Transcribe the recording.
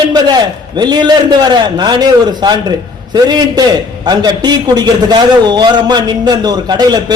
என்பதை வெளியில இருந்து வர நானே ஒரு சான்று. சரின்ட்டு அங்க டீ குடிக்கிறதுக்காக ஓரமா நின்று அந்த ஒரு கடையில.